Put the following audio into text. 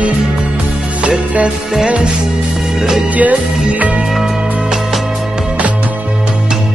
Setetes rejeki.